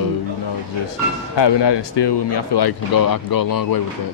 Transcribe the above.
Just having that instilled with me, I feel like I can go a long way with that.